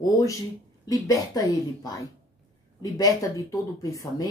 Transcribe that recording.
Hoje, liberta ele, Pai. Liberta de todo o pensamento.